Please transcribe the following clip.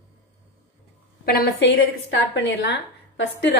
இப்போ நம்ம செய்யறதுக்கு ஸ்டார்ட் பண்ணிடலாம். ஃபஸ்ட்டு